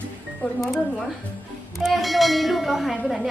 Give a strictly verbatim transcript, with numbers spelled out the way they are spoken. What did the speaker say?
ปวดหัวปวดหัว เอ๊ะโลนี้ลูกเราหายไปไหนเนี่ย